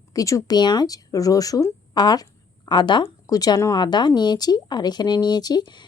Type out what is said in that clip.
কিছু পেঁয়াজ, রসুন আর আদা, কুচানো আদা নিয়েছি। আর এখানে নিয়েছি